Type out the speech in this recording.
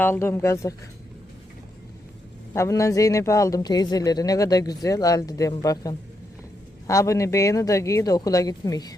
Aldığım kazak. Ha bundan Zeynep'e aldım teyzeleri. Ne kadar güzel Aldi'den bakın. Ha bunu beğeni de giy de okula gitmiyor.